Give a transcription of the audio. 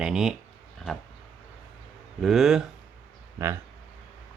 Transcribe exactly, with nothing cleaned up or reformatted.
ในนี้นะครับ หรือ นะ